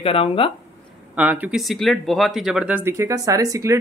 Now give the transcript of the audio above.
कराऊंगा, क्योंकि सिकलेट बहुत ही ज़बरदस्त दिखेगा। सारे सिकलेट।